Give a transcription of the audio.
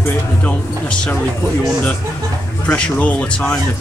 They don't necessarily put you under pressure all the time.